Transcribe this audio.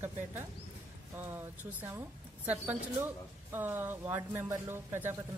పేట చూసాము. సర్పంచులు, వార్డు మెంబర్లు, ప్రజాప్రతినిధులు.